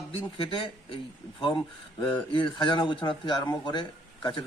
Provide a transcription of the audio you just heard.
দিন খেটে এই ফর্ম সাজানো গোছানোর থেকে আরম্ভ করে কাছে।